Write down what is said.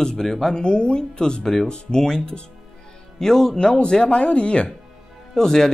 Breus, mas muitos breus, muitos. E eu não usei a maioria. Eu usei ali.